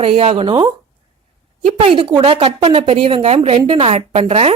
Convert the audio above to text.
Fry ஆகணும். இப்போ இது கூட கட் பண்ண பெரிய வெங்காயம் 2 நான் ஆட் பண்ணுறேன்.